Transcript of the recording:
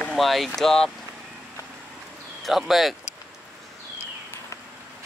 Oh my God. Come back.